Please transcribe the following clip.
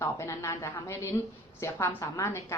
ต่อไปนานๆจะทำให้ลิ้นเสียความสามารถในการ